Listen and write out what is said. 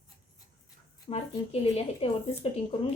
Marking केलेली आहे त्यावरतीच cutting करून.